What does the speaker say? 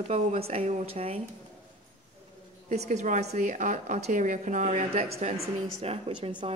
The bulbus aortae. This gives rise to the arteria coronaria dextra and sinistra, which are inside.